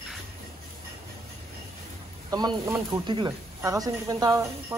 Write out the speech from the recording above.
Temen-temen gudi lho. Aku sing mental.